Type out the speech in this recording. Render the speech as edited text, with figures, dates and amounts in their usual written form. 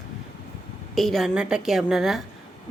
এই রান্নাটাকে আপনারা